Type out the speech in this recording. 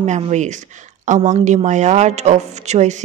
Memories. Among the myriad of choices.